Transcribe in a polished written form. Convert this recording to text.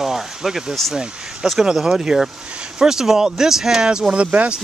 Car. Look at this thing. Let's go to the hood here. First of all, this has one of the best